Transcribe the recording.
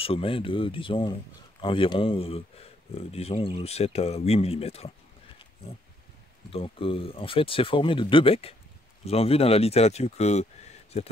Sommet de, disons, environ, disons, 7 à 8 mm. Donc, en fait, c'est formé de deux becs. Nous avons vu dans la littérature que cette